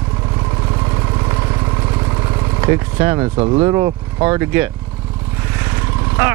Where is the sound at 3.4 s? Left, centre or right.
Right.